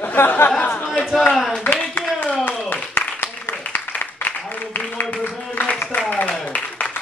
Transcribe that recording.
That's my time. Thank you. Thank you. I will be more prepared next time.